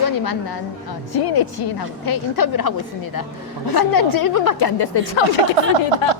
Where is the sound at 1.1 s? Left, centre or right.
Left.